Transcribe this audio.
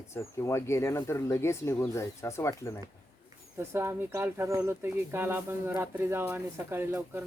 किंवा गेल्यानंतर लगेच निघून जायचं असं वाटलं नाही का? तसं आम्ही काल ठरवलं होतं की काल आपण रात्री जाऊ आणि सकाळी लवकर.